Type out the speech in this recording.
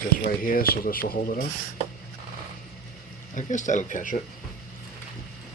This right here, so this will hold it up. I guess that'll catch it.